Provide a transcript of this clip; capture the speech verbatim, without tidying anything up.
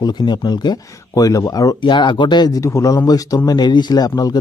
সকলোখিনি আপোনালোকে কৰি ল'ব। আৰু ইয়াৰ আগতে যিটো ষোল্ল নম্বৰ ইনষ্টলমেণ্ট এৰি দিছিলে আপোনালোকে।